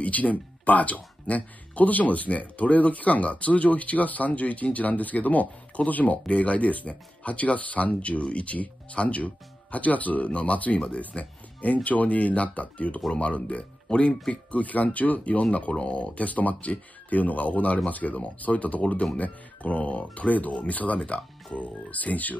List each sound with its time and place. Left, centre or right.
0.0 s speech: left
6.2 s speech: left
13.9 s speech: left
14.3 s speech: left
15.5 s speech: left
16.3 s speech: left